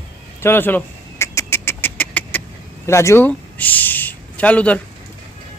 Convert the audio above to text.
चलो चलो राजू, चल उधर।